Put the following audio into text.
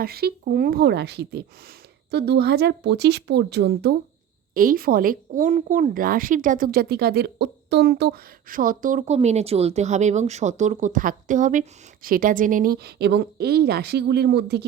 রাশি কুম্ভ রাশিতে। তো 2025 পর্যন্ত এই ফলে কোন কোন রাশির জাতক জাতিকাদের অত্যন্ত সতর্ক মেনে চলতে হবে এবং সতর্ক থাকতে হবে সেটা জেনে নিই, এবং এই রাশিগুলির মধ্যে কি।